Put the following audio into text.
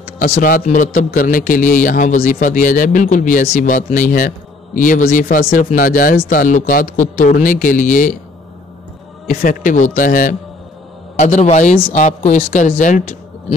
असरात मुरत्तब करने के लिए यहाँ वजीफ़ा दिया जाए, बिल्कुल भी ऐसी बात नहीं है। ये वजीफ़ा सिर्फ नाजायज़ ताल्लुकात को तोड़ने के लिए इफ़ेक्टिव होता है। अदरवाइज़ आपको इसका रिज़ल्ट।